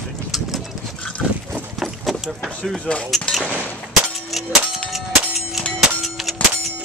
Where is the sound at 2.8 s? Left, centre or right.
Left.